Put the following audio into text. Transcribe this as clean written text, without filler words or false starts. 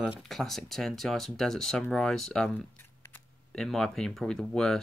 Classic TNT item, Desert Sunrise. In my opinion, probably the worst.